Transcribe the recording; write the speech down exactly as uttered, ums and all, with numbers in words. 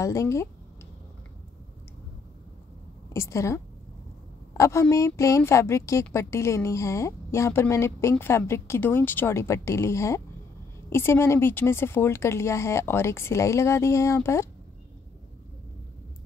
देंगे इस तरह। अब हमें प्लेन फैब्रिक की एक पट्टी लेनी है। यहाँ पर मैंने पिंक फैब्रिक की दो इंच चौड़ी पट्टी ली है। इसे मैंने बीच में से फोल्ड कर लिया है और एक सिलाई लगा दी है यहाँ पर।